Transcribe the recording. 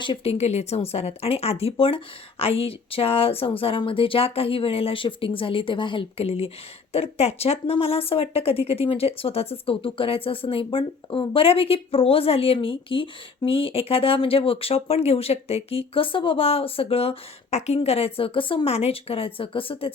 Shifting केली आहे संसारात आणि आधी पण आईच्या संसारामध्ये ज्या काही वेळेला शिफ्टिंग झाली तेव्हा हेल्प केलेली आहे. तर त्याच्यातनं मला असं वाटतं कधी-कधी, म्हणजे स्वतःचंच कौतुक करायचं असं नाही, पण बऱ्यापैकी प्रो झाली आहे मी, की मी एखादा म्हणजे वर्कशॉप पण घेऊ शकते, की कसं बाबा सगळं पॅकिंग करायचं, कसं मॅनेज करायचं, कसं त्याचं.